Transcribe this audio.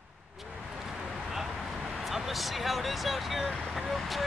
I'm gonna see how it is out here real quick.